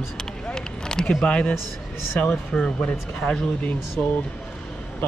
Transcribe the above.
You could buy this, sell it for what it's casually being sold.